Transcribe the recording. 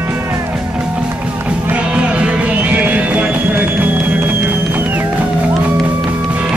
About time, we're gonna take this white trash on back down.